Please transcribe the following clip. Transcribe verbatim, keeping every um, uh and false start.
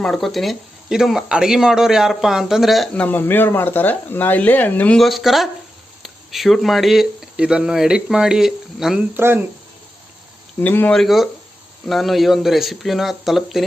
ಮಾಡ್ಕೋತೀನಿ. ಇದು ಅಡುಗೆ ಮಾಡೋರು ಯಾರಪ್ಪ ಅಂತಂದರೆ ನಮ್ಮ ಮಮ್ಮಿಯವ್ರು ಮಾಡ್ತಾರೆ. ನಾ ಇಲ್ಲಿ ನಿಮಗೋಸ್ಕರ ಶೂಟ್ ಮಾಡಿ, ಇದನ್ನು ಎಡಿಟ್ ಮಾಡಿ, ನಂತರ ನಿಮ್ಮವರೆಗೂ ನಾನು ಈ ಒಂದು ರೆಸಿಪಿನ ತಲುಪ್ತೀನಿ.